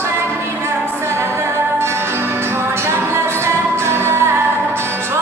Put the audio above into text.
Senki nem szeretett, ha nem leszek veled.